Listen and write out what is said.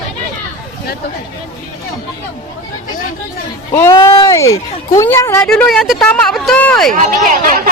Oi, kunyahlah dulu yang tu tamak betul.